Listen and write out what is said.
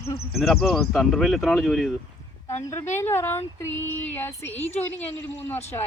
എന്നിട്ട് അപ്പോൾ തണ്ടർബേയിൽ എത്ര നാൾ ജോലി ചെയ്തു? തണ്ടർബേയിൽ അറൗണ്ട് 3 ഇയേഴ്സ്. ഈ ജോലി ഞാനൊരു 3 വർഷമായി.